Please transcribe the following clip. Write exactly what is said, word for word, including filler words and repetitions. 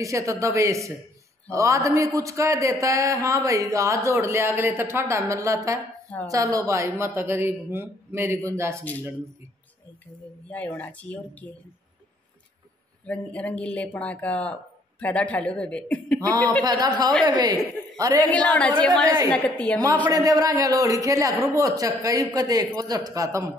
किसे तो दवेश। आदमी कुछ कह देता है, हाँ भाई हाथ जोड़ लिया अगले तो ठाडा मिल रहा था। हाँ। चलो भाई मैं तो गरीब हूँ, मेरी गुंजाइश नहीं लड़ने की। सही कहा बेबे, यही होना चाहिए और क्या है। रंग रंगीलेपना का फायदा उठा लो बेबे। हाँ फायदा उठाओ बेबे। अरे रंगीला होना चाहिए मानस ना कती है। मैं अपने देवरांगे लोड़ी खेलिया करूँ बहुत चक्का, इब का देखो झटका तुम।